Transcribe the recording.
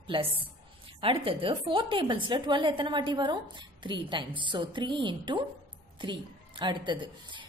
Plus அடுத்தது 4 டேபிள்ஸில் 12 எத்தனை வாட்டி வரும்? 3 times. So 3 into 3. அடுத்தது.